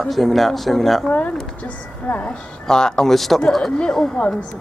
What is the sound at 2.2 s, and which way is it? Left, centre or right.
Speech, centre.